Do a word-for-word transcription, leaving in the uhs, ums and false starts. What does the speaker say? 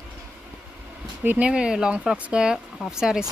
వీటినే long ఫ్రాక్స్గా, half saris.